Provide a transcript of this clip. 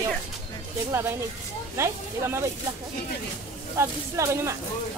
Bag लाबाय नै, नाय बेगा माबायदि लाखो, पाब्लिकसो लाबाय नामा?